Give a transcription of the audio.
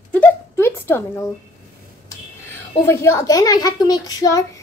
to its terminal. Over here again, I had to make sure